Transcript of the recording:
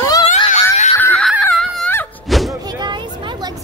Hey guys, my legs